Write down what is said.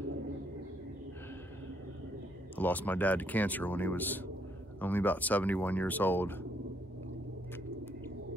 I lost my dad to cancer when he was only about 71 years old.